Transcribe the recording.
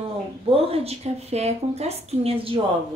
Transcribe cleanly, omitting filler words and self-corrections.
Borra de café com casquinhas de ovos.